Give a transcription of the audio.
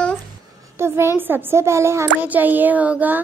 तो फ्रेंड्स, सबसे पहले हमें चाहिए होगा।